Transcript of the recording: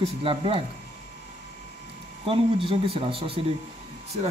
Que c'est de la blague. Quand nous vous disons que c'est la sorcellerie, c'est la